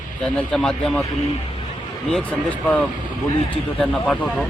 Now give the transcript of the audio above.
चॅनलच्या माध्यमातून मी एक संदेश बोलू इच्छितो, त्यांना पाठवतो.